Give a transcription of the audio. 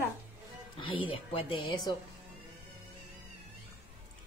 Ay, después de eso.